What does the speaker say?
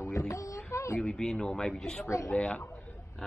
Wheelie bin, or maybe just spread it out.